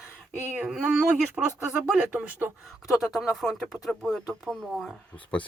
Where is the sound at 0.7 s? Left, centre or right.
Centre.